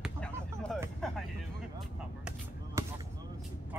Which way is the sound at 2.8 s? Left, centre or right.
Centre.